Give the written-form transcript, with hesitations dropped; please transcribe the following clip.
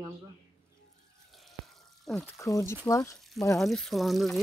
Evet, kıvırcıklar bayağı bir sulandı diye.